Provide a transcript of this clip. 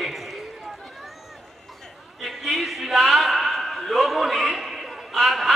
21 लाख लोगों ने आधार।